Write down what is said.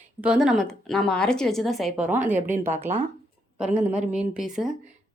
இப்போ வந்து நம்ம அரைச்சி வச்சு தான் செய்ய போகிறோம். அது எப்படின்னு பார்க்கலாம். பாருங்கள், இந்த மாதிரி மீன் பீஸு.